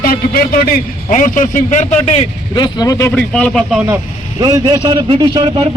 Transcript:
పేరుతోటి, out sourcing పేరుతోటి ఈరోజు శ్రమ దోపిడీకి పాల్పడతా ఉన్నారు. ఈరోజు దేశాన్ని బ్రిటిష్ వాడు.